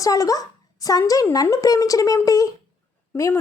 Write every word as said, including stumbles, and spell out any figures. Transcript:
సంవత్సరాలుగా సంజయ్ నన్ను ప్రేమించడమేమిటి? మేము.